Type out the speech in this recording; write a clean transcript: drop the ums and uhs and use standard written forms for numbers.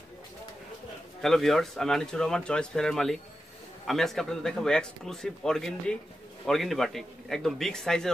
Hello viewers, আমি Anisur Rahman, choice ফেয়ারের মালিক। আমি আজকে আপনাদের দেখাবো exclusive organdie batik, একদম বিগ সাইজের।